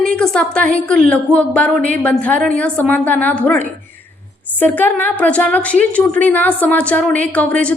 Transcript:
દૈનિક, સાપ્તાહિક, લઘુ અખબારોને બંધારણીય સમાનતાના ધોરણે સરકારના પ્રજાલક્ષી ચૂંટણીના સમાચારોને કવરેજ.